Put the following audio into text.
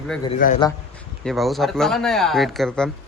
आपल्या घरी जायला. हे भाऊस आपलं वेट करतात.